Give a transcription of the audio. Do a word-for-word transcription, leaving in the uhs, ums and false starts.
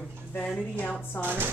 Vanity outside.